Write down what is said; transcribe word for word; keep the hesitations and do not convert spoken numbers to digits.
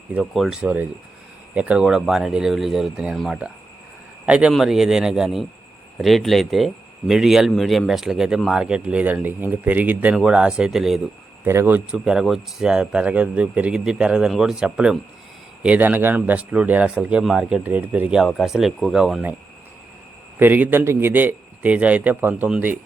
ఇది ఒక cold storage. ఎక్కడ కూడా బాగానే డెలివరీ జరుగుతున్నాయి అన్నమాట. అయితే మరి ఏదైనా కానీ రేట్లు అయితే మీడియాలు మీడియం బెస్ట్లకి అయితే మార్కెట్ లేదండి. ఇంకా పెరిగిద్దని కూడా ఆశ అయితే లేదు. పెరగవచ్చు, పెరగవచ్చు, పెరగద్దు, పెరిగిద్ది పెరగదని కూడా చెప్పలేము. ఏదైనా కానీ బెస్ట్లు డీలక్స్లకే మార్కెట్ రేటు పెరిగే అవకాశాలు ఎక్కువగా ఉన్నాయి. పెరిగిద్దంటే ఇంక ఇదే తేజ అయితే పంతొమ్మిది.